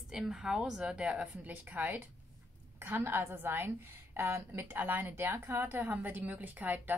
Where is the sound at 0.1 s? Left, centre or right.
Centre.